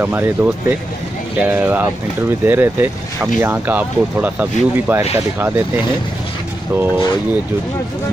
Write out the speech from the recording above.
हमारे दोस्त थे, आप इंटरव्यू दे रहे थे। हम यहाँ का आपको थोड़ा सा व्यू भी बाहर का दिखा देते हैं। तो ये जो।